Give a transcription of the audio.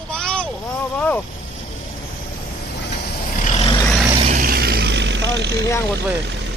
เบา เบา เบา ตอนขี่แฮงหมดเว้ย